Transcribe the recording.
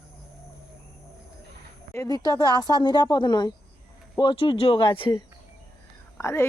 এদিকটাতে আসা নিরাপদ নয়, প্রচুর যোগ আছে। আর এই।